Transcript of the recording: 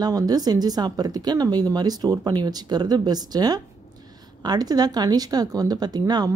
வந்து செஞ்சு சாப்பிட்றதுக்கு நம்ம இது மாதிரி ஸ்டோர் பண்ணி வச்சுக்கிறது பெஸ்ட்டு. அடுத்ததாக கனிஷ்காவுக்கு வந்து பார்த்திங்கன்னா.